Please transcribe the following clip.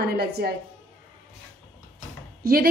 आने लग जाए। ये।